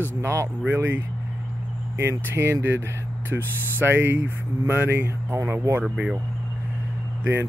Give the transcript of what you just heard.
Is not really intended to save money on a water bill. The